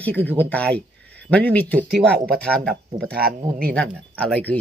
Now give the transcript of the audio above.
คิดก็คือคนตาย มันไม่มีจุดที่ว่าอุปทานดับอุปทานนู่นนี่นั่นอะไรคือ